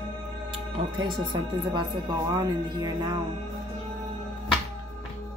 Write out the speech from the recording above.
Okay, so something's about to go on in the here now.